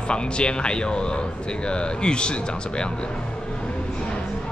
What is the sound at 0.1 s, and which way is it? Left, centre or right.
Speech, left.